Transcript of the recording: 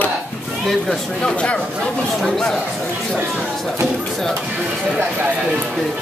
Dave, go straight left. Straight this out, straight this out, straight this out, straight this out. Get that guy out. Dave.